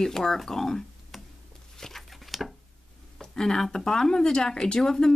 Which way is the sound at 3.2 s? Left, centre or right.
Centre.